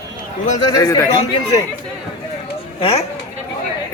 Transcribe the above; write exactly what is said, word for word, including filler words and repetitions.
এই যে দেখেন। হ্যাঁ।